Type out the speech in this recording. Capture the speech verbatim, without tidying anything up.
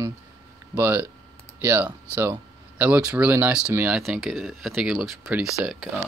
But yeah, so that looks really nice to me. I think it, I think it looks pretty sick. Uh,